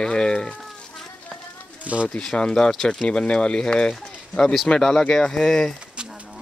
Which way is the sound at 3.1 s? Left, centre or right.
Left.